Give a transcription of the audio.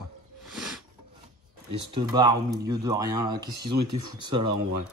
Et cette barre au milieu de rien là, qu'est-ce qu'ils ont été fous de ça là en vrai?